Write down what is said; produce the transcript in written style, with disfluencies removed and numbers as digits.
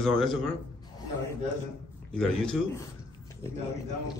On Instagram? No, he doesn't. You got a YouTube? No, he don't.